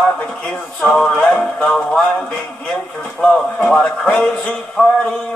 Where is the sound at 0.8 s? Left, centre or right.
Centre.